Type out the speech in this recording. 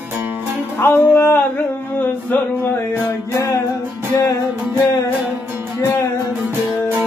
Hallarımı sormaya gel, gel, gel, gel, gel.